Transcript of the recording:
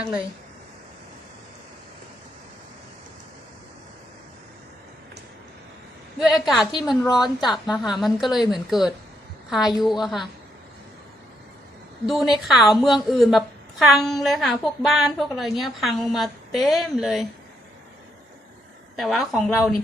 เลย ด้วยอากาศที่มันร้อนจัดนะคะ มันก็เลยเหมือนเกิดพายุอะค่ะ ดูในข่าวเมืองอื่นแบบพังเลยค่ะ พวกบ้านพวกอะไรเงี้ย พังลงมาเต็มเลย แต่ว่าของเรานี่